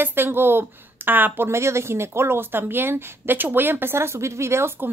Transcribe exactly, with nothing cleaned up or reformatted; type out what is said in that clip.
Tengo ah, por medio de ginecólogos también. De hecho, voy a empezar a subir videos con